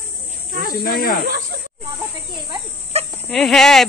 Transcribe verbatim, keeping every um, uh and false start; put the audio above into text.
হ্যাঁ।